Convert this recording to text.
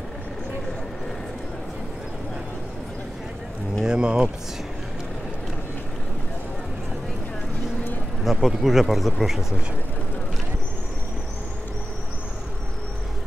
Nie ma opcji. Na Podgórze bardzo proszę coś.